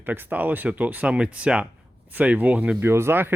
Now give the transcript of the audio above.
Так сталося, то саме цей вогнебіозахист.